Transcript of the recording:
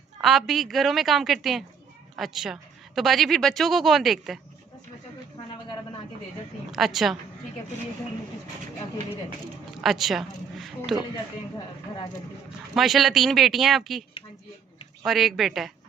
आप भी घरों में काम करते हैं? अच्छा, तो बाजी, फिर बच्चों को कौन देखता है? बस बच्चों को खाना वगैरह बना के दे जाती हूँ। ठीक है, फिर ये घर में फिर अकेले रहती है। स्कूल चले जाते हैं, घर आ जाते हैं। माशाल्लाह, तीन बेटियां हैं आपकी? हाँ जी, एक। और एक बेटा है।